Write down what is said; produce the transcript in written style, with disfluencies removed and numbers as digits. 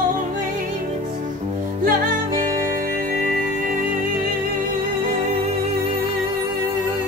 Always love you.